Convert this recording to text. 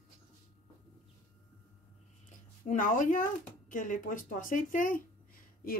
Una olla que le he puesto aceite y